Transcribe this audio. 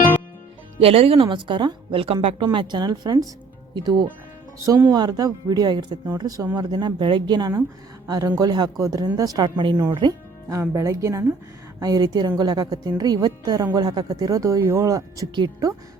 ಎಲ್ಲರಿಗೂ ನಮಸ್ಕಾರ. Welcome back to my channel, friends. ಇದು ಸೋಮವಾರದ ವಿಡಿಯೋ ಆಗಿರ್ತೈತೆ ನೋಡಿರಿ. ಸೋಮವಾರ ದಿನ ಬೆಳಗ್ಗೆ ನಾನು ರಂಗೋಲಿ ಹಾಕೋದ್ರಿಂದ ಸ್ಟಾರ್ಟ್ ಮಾಡಿ ನೋಡಿರಿ. ಬೆಳಗ್ಗೆ ನಾನು ಈ ರೀತಿ ರಂಗೋಲಿ ಹಾಕಾಕತ್ತೀನಿ ರೀ. ಇವತ್ತು ರಂಗೋಲಿ ಹಾಕಾಕತ್ತಿರೋದು 7 ಚುಕ್ಕಿ ಇಟ್ಟು.